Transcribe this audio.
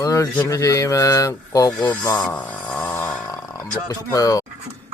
오늘 점심은 고구마 먹고 싶어요.